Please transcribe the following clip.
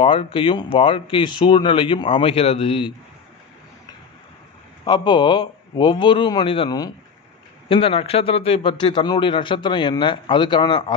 வாழ்க்கையும் வாழ்க்கை சூழ்நிலையும் அமைகிறது. அப்போது ஒவ்வொரு மனிதனும் இந்த நட்சத்திரத்தை பற்றி, தன்னுடைய நட்சத்திரம் என்ன, அதுக்கான